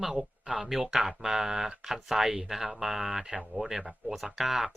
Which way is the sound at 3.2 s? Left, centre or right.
Centre.